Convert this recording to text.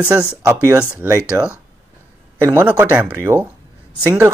Appears later. In monocot embryo, single